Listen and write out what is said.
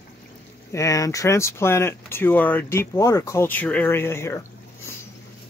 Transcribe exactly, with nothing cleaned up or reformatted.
and transplant it to our deep water culture area here.